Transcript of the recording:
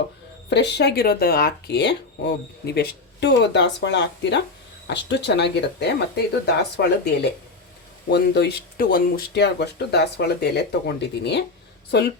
Fresh ಆಗಿರೋದು ಹಾಕಿ. ನೀವೆಷ್ಟು ದಾಸವಾಳ ಹಾಕ್ತೀರಾ ಅಷ್ಟು ಚೆನ್ನಾಗಿರುತ್ತೆ. ಮತ್ತು ಇದು ದಾಸವಾಳದ ಎಲೆ ಒಂದು ಇಷ್ಟು, ಒಂದು ಮುಷ್ಟಿ ಆಗುವಷ್ಟು ದಾಸವಾಳದ ಎಲೆ ತೊಗೊಂಡಿದ್ದೀನಿ. ಸ್ವಲ್ಪ.